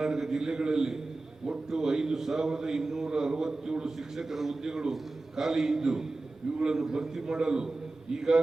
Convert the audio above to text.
ಕರ್ನಾಟಕ ಜಿಲ್ಲೆಗಳಲ್ಲಿ ಒಟ್ಟು 5267 ಶಿಕ್ಷಕರ ಹುದ್ದೆಗಳು ಖಾಲಿ ಇದ್ದು, ಇವುಗಳನ್ನು ಭರ್ತಿ ಮಾಡಲು.